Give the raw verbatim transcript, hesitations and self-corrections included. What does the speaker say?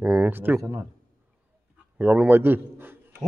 Mm, știu. Asta n-are. Eu am numai D.